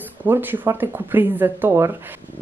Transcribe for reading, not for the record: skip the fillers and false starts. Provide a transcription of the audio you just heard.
Scurt și foarte cuprinzător.